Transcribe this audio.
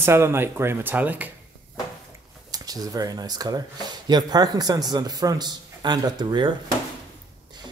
Selenite grey metallic, which is a very nice colour. You have parking sensors on the front and at the rear.